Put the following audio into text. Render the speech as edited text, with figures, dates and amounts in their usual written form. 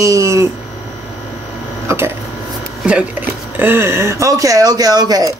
Okay. Okay. Okay.